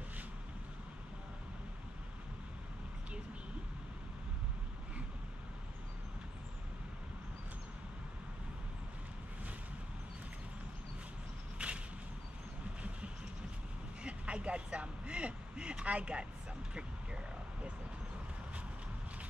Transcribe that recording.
Excuse me. I got some. I got some, pretty girl. Yes, I do.